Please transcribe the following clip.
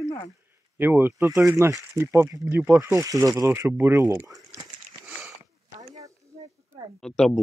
И вот, кто-то, видно, не пошел сюда, потому что бурелом.